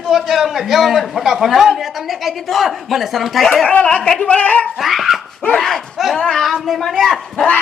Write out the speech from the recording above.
તું અત્યારે અમને કહેવા માંડ ફટાફટ. હા, મેં તમને કહી દીધું, મને શરમ થાય છે. હાથ કાઢી પડે. આમ નહીં માને.